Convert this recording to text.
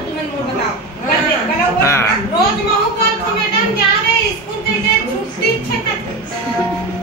तुमन मोर बताओ। हाँ। रोज महू बोलथों मैडम, जा रे स्कूल के छुट्टी छे।